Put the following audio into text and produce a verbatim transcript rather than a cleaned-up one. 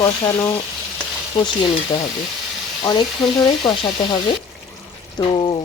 কষানো কষিয়ে নিতে হবে, অনেকক্ষণ ধরেই কষাতে হবে। তো।